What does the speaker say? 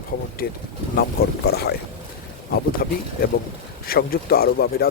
ভবনটির নামকরণ করা হয়। আবুধাবি এবং সংযুক্ত আরব আমিরাত।